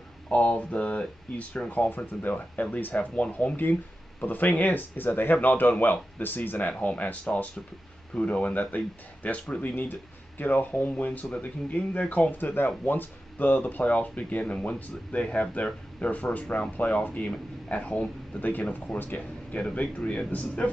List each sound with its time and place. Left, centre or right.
0.3 s speech: left
6.7 s speech: left